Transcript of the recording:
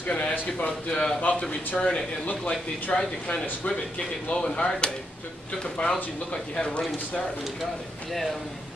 Going to ask you about the return. It looked like they tried to kind of squib it, kick it low and hard, but it took a bounce. It looked like you had a running start when you caught it. Yeah, I mean,